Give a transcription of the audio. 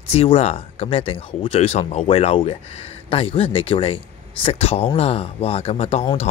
蕉啦，咁你一定好沮喪，好鬼嬲嘅。但係如果人哋叫你食糖啦，哇！咁啊當堂。